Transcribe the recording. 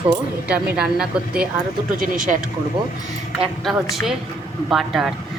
এটা আমি রান্না করতে আরও দুটো জিনিস অ্যাড করব। একটা হচ্ছে বাটার।